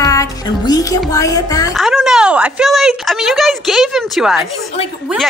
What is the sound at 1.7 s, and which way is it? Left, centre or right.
A woman's voice, centre.